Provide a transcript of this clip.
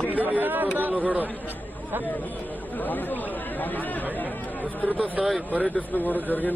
నియోజకవర్గంలో కూడా విస్తృత స్థాయి పర్యటించడం కూడా జరిగింది.